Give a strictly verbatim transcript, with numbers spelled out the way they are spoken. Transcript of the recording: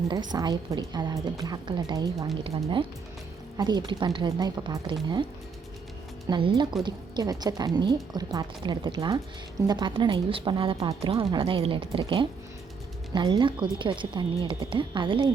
சாயப்பொடி, அதாவது black colour tie வாங்கிட்டு வந்தேன். அது எப்படி பண்ணுறது தான் இப்போ பார்க்குறீங்க. நல்லா கொதிக்க வச்ச தண்ணி ஒரு பாத்திரத்தில் எடுத்துக்கலாம். இந்த பாத்திரம் நான் யூஸ் பண்ணாத பாத்திரம், அதனால தான் இதில் எடுத்திருக்கேன். நல்லா கொதிக்க வச்ச தண்ணி எடுத்துகிட்டு அதில்.